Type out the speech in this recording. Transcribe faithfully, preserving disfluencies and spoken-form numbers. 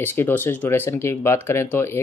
इसकी dosage duration की बात करें तो एक।